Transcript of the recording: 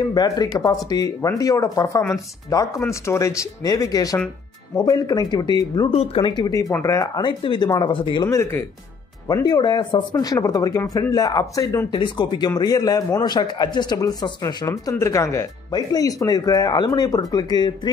Battery capacity, வண்டியோட performance, document storage, navigation, mobile connectivity, Bluetooth connectivity போன்ற அனைத்து விதமான வசதிகளும் இருக்கு. வண்டியோட சஸ்பென்ஷனை பொறுத்த வரைக்கும் ஃப்ரண்ட்ல அப்சைட் டவுன் டெலிஸ்கோபிக்கும் ரியர்ல மோனோஷாக் அட்ஜஸ்டபிள் சஸ்பென்ஷனும் தந்திருக்காங்க. பைக்ல யூஸ் பண்ணிருக்கிற அலுமினிய பொருட்களுக்கு 3